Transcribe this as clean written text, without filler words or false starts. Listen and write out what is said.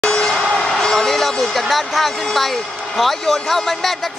ตอนนี้เราบุกจากด้านข้างขึ้นไป ขอโยนเข้าแม่นๆสัก